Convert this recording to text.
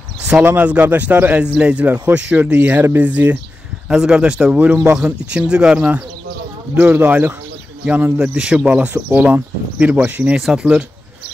Salam əziz qardaşlar, əziz izləyicilər, xoş gördük hər birinizi. Əziz qardaşlar, buyurun baxın, ikinci qarına 4 aylıq yanında dişi balası olan bir baş inək satılır.